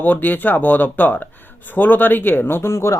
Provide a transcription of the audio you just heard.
খবর দিয়েছে আবহাওয়া দপ্তর। 16 তারিখে নতুন করে।